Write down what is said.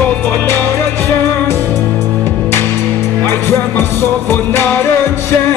For another chance. I trade my soul for another chance.